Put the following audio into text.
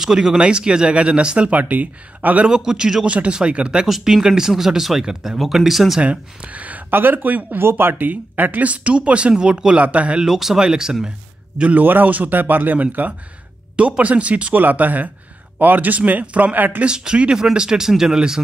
उसको रिकॉग्नाइज किया जाएगा as a national party अगर वो कुछ चीज़ों को सेटिस्फाई करता है, कुछ तीन कंडीशंस को सेटिस्फाई करता है। वो कंडीशंस हैं, अगर कोई वो party at least 2% vote को लाता है लोकसभा इलेक्शन में, जो लोअर हाउस होता है पार्लियामेंट का, 2% सीट्स को लाता है और जिसमें from at least 3 different states in general election.